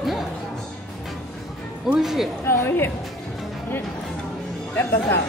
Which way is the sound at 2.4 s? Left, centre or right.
Left.